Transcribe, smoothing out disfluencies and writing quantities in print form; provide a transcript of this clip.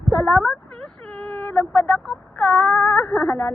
Salamat, fishy! Nagpadakop ka!